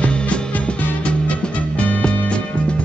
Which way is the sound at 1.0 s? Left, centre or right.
Left.